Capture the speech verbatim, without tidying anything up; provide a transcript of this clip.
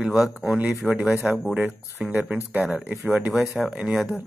Will work only if your device have BootX fingerprint scanner. If your device have any other